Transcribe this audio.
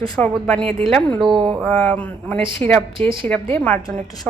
শরবত বানিয়ে দিলাম, মানে সিরাপ দিয়ে মার জন্য একটু।